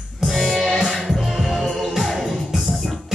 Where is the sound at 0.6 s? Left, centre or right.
Centre.